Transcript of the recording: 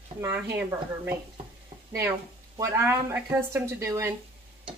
my hamburger meat. Now, what I'm accustomed to doing